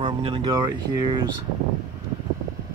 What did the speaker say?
Where I'm gonna go right here is